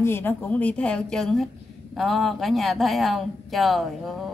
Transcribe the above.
Gì nó cũng đi theo chân hết. Đó, cả nhà thấy không? Trời ơi.